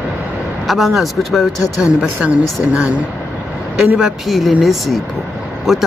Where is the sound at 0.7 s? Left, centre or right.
Centre.